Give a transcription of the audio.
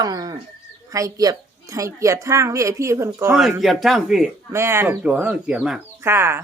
ต้องให้เกียรติทาง VIP เพิ่นก่อน ให้เกียรติทางพี่ แม่น พวกตัวให้เกียรติมาก ค่ะ